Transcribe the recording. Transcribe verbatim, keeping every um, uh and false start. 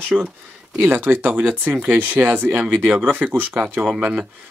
Illetve itt, ahogy a címke is jelzi, Nvidia grafikus kártya van benne.